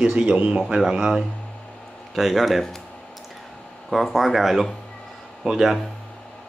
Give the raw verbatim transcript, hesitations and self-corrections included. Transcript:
Chưa sử dụng một hai lần thôi. Cây rất đẹp, có khóa gài luôn. Vô.